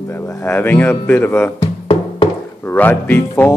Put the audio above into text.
They were having a bit of a right before.